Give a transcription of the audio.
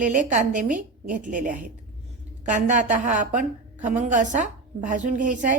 कांदे मी घेतलेले आहेत. कांदा आता हा आपण खमंग असा भाजून घ्यायचा आहे.